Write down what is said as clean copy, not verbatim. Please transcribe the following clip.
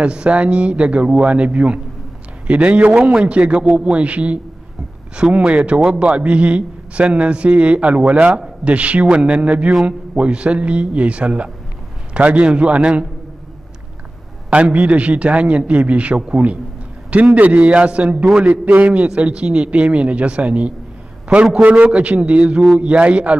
Sani daga ruwa na biyun. Idan ya wanwanke gaɓoɓuwan shi, summa ya tawadda bihi, sannan sai ya yi alwala da shi wannan na biyun, wa yusalli, ya yi sallah. Kage yanzu a nan an bi da shi ta hanyar ɗebe shakku ne, tun da dai ya san dole ɗaya mai tsarki ne, ɗaya mai najasa ne. Farko lokacin da ya zo ya yi.